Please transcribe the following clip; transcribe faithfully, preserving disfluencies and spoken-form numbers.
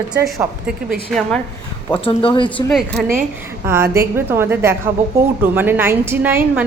হচ্ছে সব থেকে বেশি আমার পছন্দ হয়েছিল এখানে, দেখবে তোমাদের দেখাবো কৌটো, মানে নাইনটি নাইন মানে।